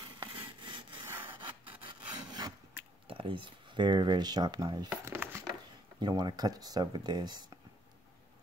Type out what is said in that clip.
That is very, very sharp knife. You don't want to cut yourself with this.